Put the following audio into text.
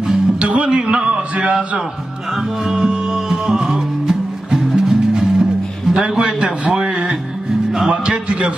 Dugu ni nɔ Sikaso. Dayiko tɛ foyi ye wa k'e ti kɛ.